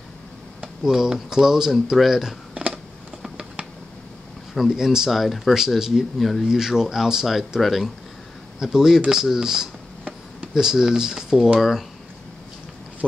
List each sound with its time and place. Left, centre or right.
0.6 s speech: centre
2.5 s typing: right
3.2 s a sound: centre
4.6 s speech: centre
6.4 s speech: centre